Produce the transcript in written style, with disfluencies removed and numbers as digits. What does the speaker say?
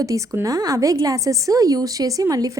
తీసుకున్నా. అవే glasses use చేసి మళ్ళీ.